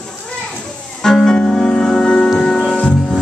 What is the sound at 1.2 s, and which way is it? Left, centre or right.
Music, centre.